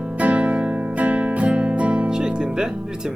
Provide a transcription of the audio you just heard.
Şeklinde ritim.